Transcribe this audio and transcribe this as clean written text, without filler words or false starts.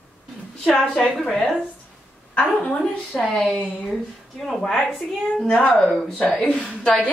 Should I shave the rest? I don't want to shave. Do you want to wax again? No, shave. So I